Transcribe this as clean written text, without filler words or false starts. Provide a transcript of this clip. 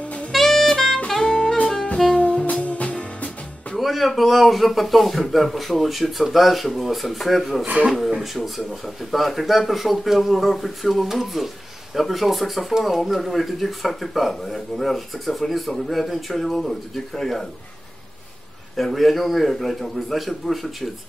Теория была уже потом, когда я пошел учиться дальше, было сольфеджио, все, я учился на фортепиано. Когда я пришел первый урок к Филу Вудзу, я пришел с саксофоном, он мне говорит: иди к фортепиано. Я говорю, ну я же саксофонист, он говорит, меня это ничего не волнует, иди к роялю. Я говорю, я не умею играть. Он говорит, значит, будешь учиться.